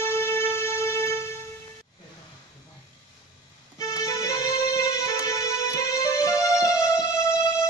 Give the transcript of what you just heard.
(no speech)